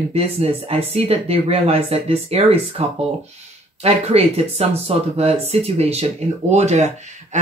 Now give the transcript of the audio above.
Business, I see that they realize that this Aries couple had created some sort of a situation in order